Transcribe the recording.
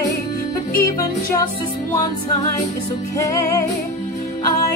But even just this one time is okay. I